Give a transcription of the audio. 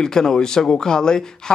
Wiilkan oo isagu ka hadlay.